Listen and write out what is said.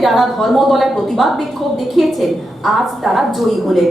যারা ধর্মতলায় প্রতিবাদ বিক্ষোভ দেখিয়েছেন, আজ তারা জয়ী হলেন।